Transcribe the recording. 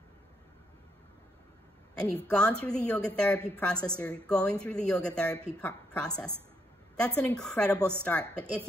And you've gone through the yoga therapy process, or you're going through the yoga therapy process, that's an incredible start. But if